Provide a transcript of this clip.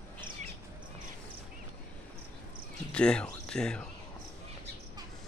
जय हो, जय हो।